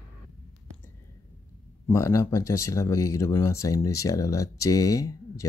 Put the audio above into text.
Makna Pancasila bagi kehidupan bangsa Indonesia adalah C.